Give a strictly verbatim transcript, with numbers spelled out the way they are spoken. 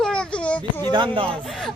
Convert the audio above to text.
Bidhan Das.